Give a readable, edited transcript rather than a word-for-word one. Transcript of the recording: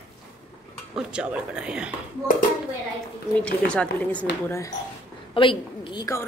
और चावल बनाए हैं। मीठे के साथ मिलेंगे, इसमें पूरा है। और भाई घी का।